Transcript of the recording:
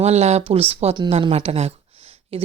వల్ల పులిసిపోతుంది అనమాట నాకు. ఇది.